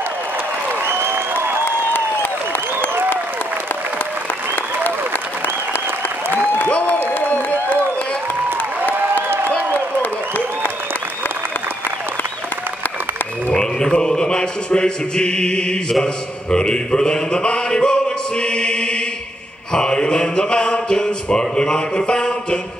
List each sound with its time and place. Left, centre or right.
0.8 s applause: right
7.1 s a sound: left
13.9 s chant: centre
16.0 s a man's voice: left
18.4 s chant: left
19.7 s mantra: centre